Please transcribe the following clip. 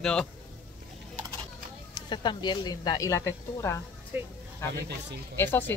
No. Estas están bien lindas. ¿Y la textura? Sí. Está bien. Eso sí.